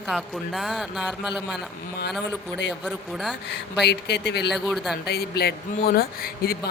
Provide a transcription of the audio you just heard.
కాకుండా నార్మల్ మన మానవులు కూడా ఎవ్వరు కూడా బయటకైతే వెళ్ళకూడదంట. ఇది బ్లడ్ మూన్. ఇది.